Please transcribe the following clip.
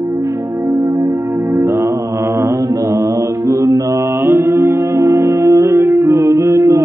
نانا گناہ۔